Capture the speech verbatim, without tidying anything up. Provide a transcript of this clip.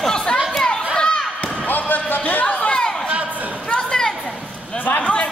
Proste! Proste ręce! Zamknij.